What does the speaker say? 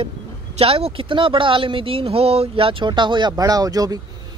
चाहे वो कितना बड़ा आलिम दीन हो या छोटा हो या बड़ा हो, जो भी।